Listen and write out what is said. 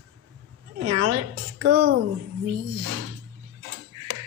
Now let's go.